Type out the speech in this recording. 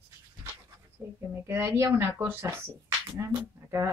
¿Sí? Que me quedaría una cosa así, ¿eh? Acá.